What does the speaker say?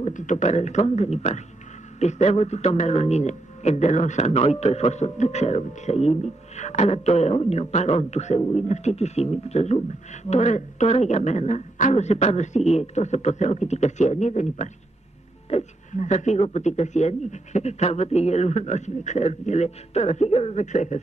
Ότι το παρελθόν δεν υπάρχει. Πιστεύω ότι το μέλλον είναι εντελώς ανόητο εφόσον δεν ξέρουμε τι θα γίνει, αλλά το αιώνιο παρόν του Θεού είναι αυτή τη στιγμή που το ζούμε. Τώρα για μένα, άλλος επάνω στη γη εκτός από το Θεό και την Κασιανή δεν υπάρχει. Έτσι. Ναι. Θα φύγω από την Κασιανή, κάποτε γελούν όσοι με ξέρουν και λέει τώρα φύγαμε, με ξέχασε.